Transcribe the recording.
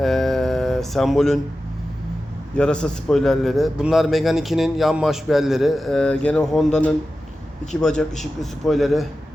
Sembolün yarasa spoilerleri. Bunlar Megane 2'nin yan marşpiyelleri. Gene Honda'nın iki bacak ışıklı spoileri.